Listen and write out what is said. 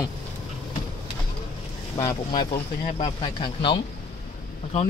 បាទពុកម៉ែបងប្អូនឃើញហើយបាទផ្នែកខាងក្នុង។